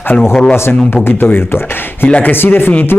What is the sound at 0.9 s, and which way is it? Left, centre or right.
Speech, left.